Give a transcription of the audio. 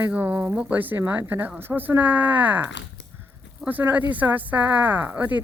아이고, 먹고 있으면 마음이 편해. 소순아, 소순아 어디서 왔어? 어디?